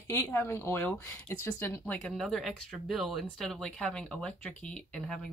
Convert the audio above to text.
Hate having oil. It's just like another extra bill instead of like having electric heat and having